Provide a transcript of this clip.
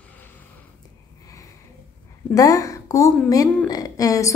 ده كوب من.